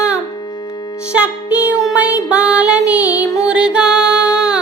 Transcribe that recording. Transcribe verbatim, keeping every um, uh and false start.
சக்தி உமை பாலனே முருகா.